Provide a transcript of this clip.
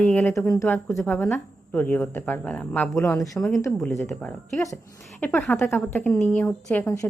গেলে তো কিন্তু আর খুঁজে পাবে না, তৈরি করতে পারবে না, মাপগুলো অনেক সময় কিন্তু ভুলে যেতে পারো, ঠিক আছে। এরপর হাতার কাপড়টাকে নিয়ে হচ্ছে এখন সে।